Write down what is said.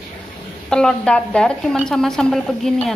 Telur dadar cuman sama sambal beginian.